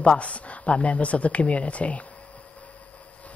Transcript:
Bus by members of the community.